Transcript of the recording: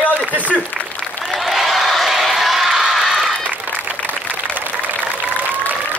笑顔で撤収。